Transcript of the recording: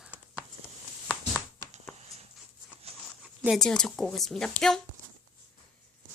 네, 제가 적고 오겠습니다. 뿅!